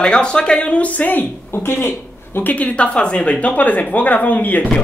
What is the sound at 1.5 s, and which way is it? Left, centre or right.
Speech, left.